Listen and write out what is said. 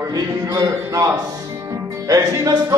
Ning lõhnas esimest.